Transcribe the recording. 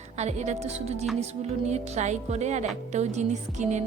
আর এরা তো শুধু জিনিসগুলো নিয়ে ট্রাই করে আর একটাও জিনিস কিনে।